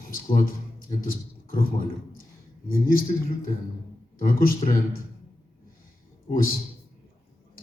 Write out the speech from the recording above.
Склад крохмалю. Не містить глютену. Також тренд. Ось.